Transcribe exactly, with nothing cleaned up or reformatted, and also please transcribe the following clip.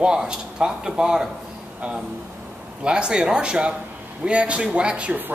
Washed, top to bottom. Um, lastly, at our shop, we actually wax your